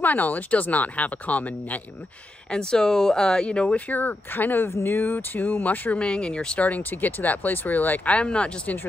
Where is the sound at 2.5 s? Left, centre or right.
Centre; by 4.6 s left.